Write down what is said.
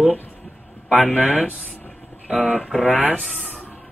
Panas, keras.